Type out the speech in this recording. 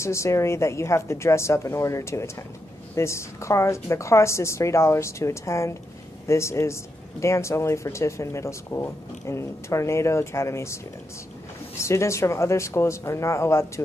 Necessary that you have to dress up in order to attend. The cost is $3 to attend. This is dance only for Tiffin Middle School and Tornado Academy students. Students from other schools are not allowed to.